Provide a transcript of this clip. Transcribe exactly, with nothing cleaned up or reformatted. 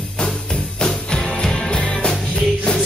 (no speech)